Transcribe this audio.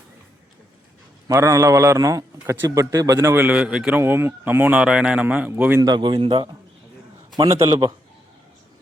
மரம் நல்லா வளரணும். கச்சிப்பட்டு பஜனை கோயில் வைக்கிறோம். ஓம் நமோ நாராயண நம. கோவிந்தா கோவிந்தா. மண்ணு தள்ளுப்பா.